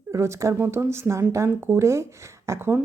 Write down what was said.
রোজকার মতন স্নান টান করে এখন।